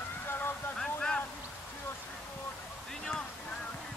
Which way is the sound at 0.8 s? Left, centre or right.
Centre.